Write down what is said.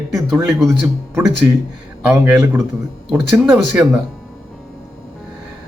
எட்டி துள்ளி குதிச்சு பிடிச்சி அவங்க கையில் கொடுத்தது. ஒரு சின்ன விஷயந்தான்.